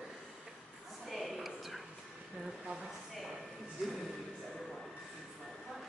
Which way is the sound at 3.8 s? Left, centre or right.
Centre.